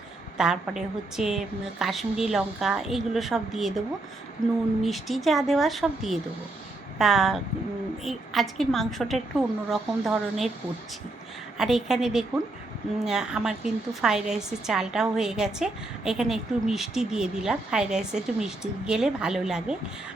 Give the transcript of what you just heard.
তারপরে হচ্ছে কাশ্মীরি লঙ্কা, এগুলো সব দিয়ে দেবো। নুন মিষ্টি যা দেওয়ার সব দিয়ে দেবো। তা এই আজকের মাংসটা একটু অন্যরকম ধরনের করছি। আর এখানে দেখুন আমার কিন্তু ফ্রাইড রাইসের চালটাও হয়ে গেছে। এখানে একটু মিষ্টি দিয়ে দিলাম, ফ্রাইড রাইসে একটু মিষ্টি গেলে ভালো লাগে।